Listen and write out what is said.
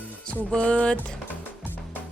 सोबत.